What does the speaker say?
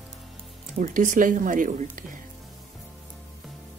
उल्टी सिलाई हमारी उल्टी है।